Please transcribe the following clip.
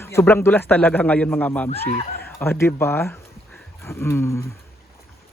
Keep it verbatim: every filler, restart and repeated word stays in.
Sobrang dulas talaga ngayon, mga mamshi. O, di ba? Mm.